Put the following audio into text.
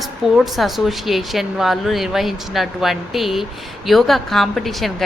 Sports association వాళ్ళు నిర్వహించినటువంటి yoga competition.